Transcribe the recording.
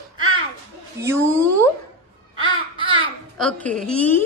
R. U. R R. Okay. He.